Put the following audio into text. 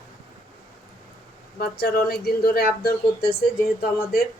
বাচ্চারা অনেক দিন ধরে আবদার করতেছে, যেহেতু আমাদের।